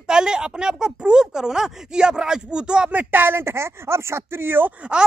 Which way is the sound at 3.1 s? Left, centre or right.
Right.